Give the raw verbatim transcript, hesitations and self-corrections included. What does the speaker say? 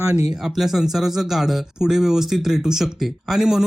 आणि आपल्या संसाराचं गाडं पुढे व्यवस्थित रेटू शकते. आणि म्हणून.